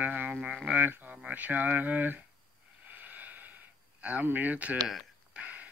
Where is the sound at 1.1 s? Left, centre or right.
Right.